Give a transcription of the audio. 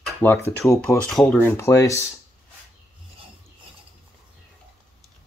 Lock the tool post holder in place.